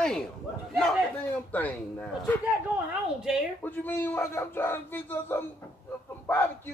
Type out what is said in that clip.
Damn. Knock the damn thing now. What you got going on, Jerry? What you mean? I'm trying to fix up some barbecue.